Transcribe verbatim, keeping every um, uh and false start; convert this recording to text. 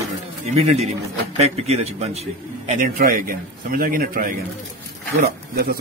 Immediately remove او پیک پکې ده چې بند شي، and then try again. سمجھ آ گئی نا؟ Try again. ګوره دا.